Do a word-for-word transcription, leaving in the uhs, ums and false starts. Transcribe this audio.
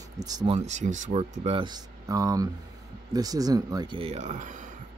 It's the one that seems to work the best. Um, this isn't like a uh,